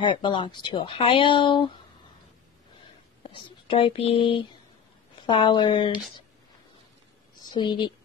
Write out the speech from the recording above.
Heart Belongs to Ohio, stripey, flowers, sweetie.